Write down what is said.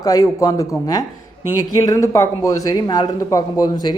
ஆகி உட்காந்துக்குங்க. நீங்கள் கீழேருந்து பார்க்கும்போதும் சரி, மேலேருந்து பார்க்கும்போதும் சரி.